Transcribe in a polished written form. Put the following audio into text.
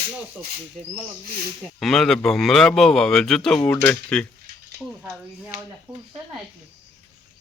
નો સોંપી દે મલક બી. અમારે તો ભમરા બહુ આવે, જો તો ઉડેથી. ફૂલ સારું, ન્યા ઓલા ફૂલ છે ને એટલે.